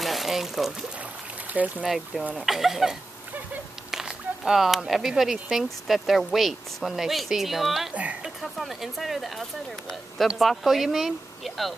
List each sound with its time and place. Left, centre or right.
0.0 s a sound: centre
1.5 s speech: right
1.9 s speech: centre
7.9 s speech: right
8.4 s speech: centre